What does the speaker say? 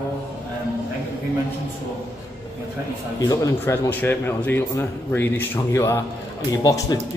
Like we mentioned, so yeah, plenty of fights. You look in incredible shape, mate. You look really strong you are. You boxed.